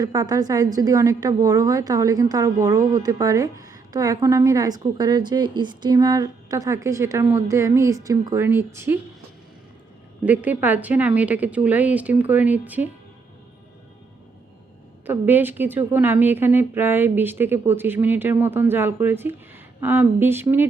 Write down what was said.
পাতার সাইজ যদি অনেকটা বড় হয় তাহলে কিন্তু আরও বড়ও হতে পারে। তো এখন আমি রাইস কুকারের যে স্টিমারটা থাকে সেটার মধ্যে আমি স্টিম করে নিচ্ছি। দেখতেই পাচ্ছেন আমি এটাকে চুলায় স্টিম করে নিচ্ছি। তো বেশ কিছুক্ষণ আমি এখানে প্রায় 20 থেকে 25 মিনিটের মতন জাল করেছি। 20 মিনিট।